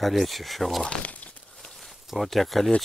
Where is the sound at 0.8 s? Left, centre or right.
Left.